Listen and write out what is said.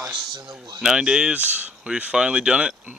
9 days, we've finally done it.